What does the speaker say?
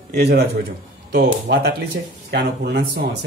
એ જરા જોજો. તો વાત આટલી છે કે આનો પૂર્ણાંક શું આવશે?